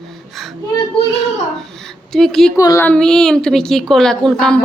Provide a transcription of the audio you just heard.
কই গেল গা? তুমি কি করলা মিম, তুমি কি করলা, কোন কাম?